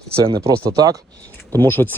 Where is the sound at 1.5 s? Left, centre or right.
Left.